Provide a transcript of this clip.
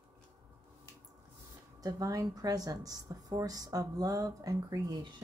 Divine presence, the force of love and creation.